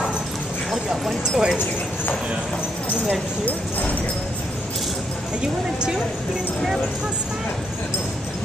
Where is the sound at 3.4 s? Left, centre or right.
Left.